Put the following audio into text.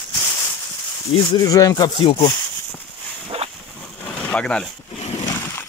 И заряжаем коптилку. Погнали.